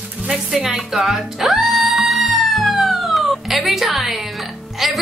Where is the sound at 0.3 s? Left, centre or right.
Centre.